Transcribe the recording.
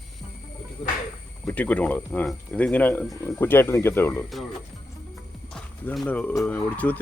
കുറ്റിക്കുരുമുളക്. ആ, ഇതിങ്ങനെ കുറ്റിയായിട്ട് നിൽക്കത്തേ ഉള്ളൂ. ഇതുണ്ട് ഒടിച്ചു.